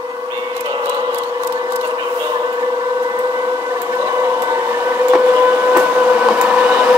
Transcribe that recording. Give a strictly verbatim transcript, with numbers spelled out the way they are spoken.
Free shuttle.